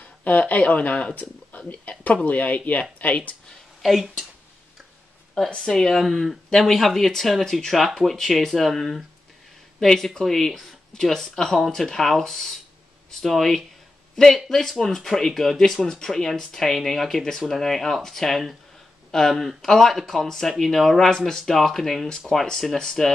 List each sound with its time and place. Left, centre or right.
0.0 s speech: left
3.8 s speech: centre
5.4 s speech: centre